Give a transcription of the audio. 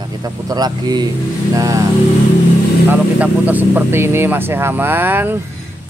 Nah, kita putar lagi. Nah, kalau kita putar seperti ini masih aman.